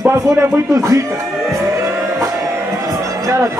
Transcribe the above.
O bagulho é muito zica. Cara.